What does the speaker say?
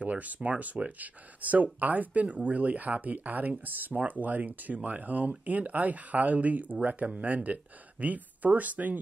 Smart switch. So I've been really happy adding smart lighting to my home, and I highly recommend it. The first thing